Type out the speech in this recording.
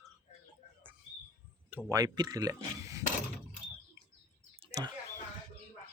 จะไวปิดเลยแหละ